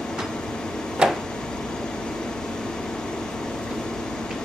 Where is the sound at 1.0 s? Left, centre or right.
Centre.